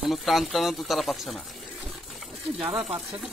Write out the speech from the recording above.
কোনো ত্রাণ টানা তো তারা পাচ্ছে না। যারা পাচ্ছে না।